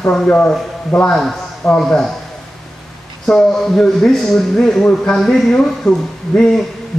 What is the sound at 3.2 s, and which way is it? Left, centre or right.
A man's voice, centre.